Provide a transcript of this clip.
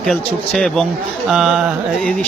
ছুটছে এবং এরই।